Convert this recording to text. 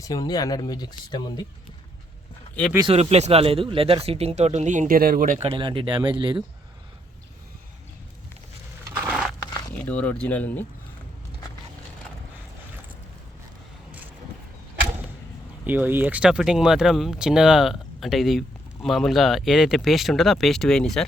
ఉంది, Android music system ఉంది. ఏ పీసు replace కాలేదు. లెదర్ సీటింగ్ తోటి ఉంది. ఇంటీరియర్ కూడా ఎక్కడ ఎలాంటి డ్యామేజ్ లేదు. ఈ డోర్ ఒరిజినల్ ఉంది. ఈ ఎక్స్ట్రా ఫిట్టింగ్ మాత్రం చిన్నగా, అంటే ఇది మామూలుగా ఏదైతే పేస్ట్ ఉంటుందో ఆ పేస్ట్ వేయండి సార్.